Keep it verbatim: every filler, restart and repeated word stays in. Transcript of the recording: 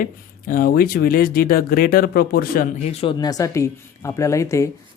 Which village did a greater proportion हे शोधण्यासाठी आपल्याला इथे.